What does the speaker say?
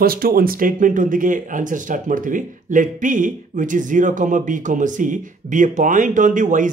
First ಒಂದು statement ಒಂದಿಗೆ answer start ಮಾಡ್ತೀವಿ. Let P, which is 0 comma b comma c, be a point on the y.